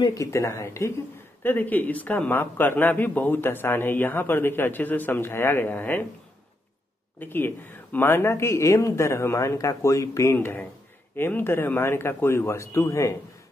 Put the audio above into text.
में कितना है, ठीक है। तो देखिए इसका माप करना भी बहुत आसान है। यहाँ पर देखिए अच्छे से समझाया गया है। देखिए माना कि एम द्रव्यमान का कोई पिंड है, एम द्रव्यमान का कोई वस्तु है।